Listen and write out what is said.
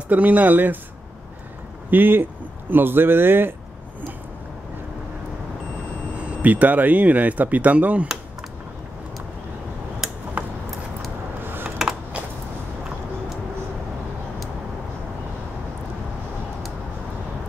Terminales y nos debe de pitar ahí, mira, ahí está pitando.